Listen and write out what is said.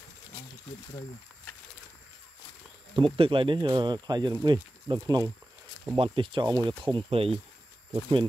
អង្គទៀតព្រៃ ទៅមុខទឹកកន្លែងនេះខ្លាយជានេះដើមក្នុងតំបន់ទេសចរមួយដ៏ធំព្រៃគឺគ្មាន។